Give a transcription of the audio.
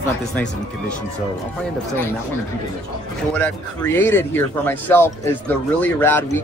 It's not this nice of a condition, so I'll probably end up selling that one and keeping this one. So what I've created here for myself is the really rad.